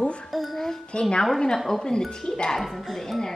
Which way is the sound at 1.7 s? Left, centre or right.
Centre.